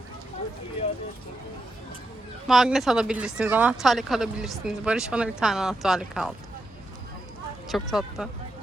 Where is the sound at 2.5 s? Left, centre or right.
Centre.